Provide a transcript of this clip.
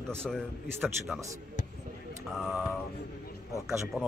Da se istrči danas. Kažem ponovo,